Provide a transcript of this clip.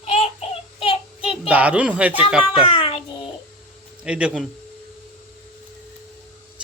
দারুণ হয়েছে কাপটা। এই দেখুন।